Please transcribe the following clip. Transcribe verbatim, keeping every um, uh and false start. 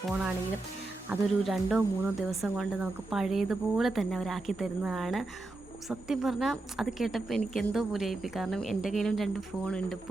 ഫോണാണെങ്കിലും അതൊരു രണ്ടോ മൂന്നോ ദിവസം കൊണ്ട് നമുക്ക് പഴയതുപോലെ തന്നെ അവരാക്കി തരുന്നതാണ്. സത്യം പറഞ്ഞാൽ അത് കേട്ടപ്പോൾ എനിക്കെന്തോ പോലെ ആയിപ്പോയി. കാരണം എന്റെ കയ്യിലും രണ്ട് ഫോണുണ്ട്.